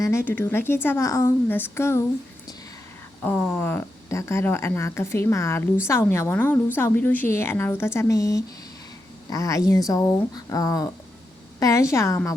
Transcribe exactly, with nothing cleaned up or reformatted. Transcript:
နဲ့တူတူလိုက်ခဲ့ကြပါအောင်။ Let's go. အော်ဒါကတော့အနာကဖေးမှာလူစောင့်နေပါတော့လူစောင့်ပြီးလို့ရှိရင်အနာတို့သွားကြမယ်ဒါအရင်ဆုံးအော်ပန်းရှာမှာ။